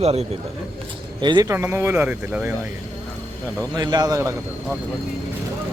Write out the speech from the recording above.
അറിയത്തില്ല, എഴുതിയിട്ടുണ്ടെന്ന് പോലും അറിയത്തില്ല. അതേ നോക്കി കണ്ടോ, ഒന്നും ഇല്ലാതെ കിടക്കത്തില്ല. ഓക്കെ.